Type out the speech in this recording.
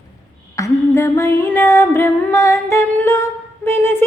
అందమైన బ్రహ్మాండంలో వెలసి.